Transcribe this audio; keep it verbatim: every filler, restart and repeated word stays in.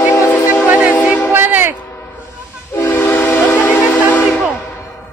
Chicos, sí se puede, sí puede. No te arrimes tanto, hijo.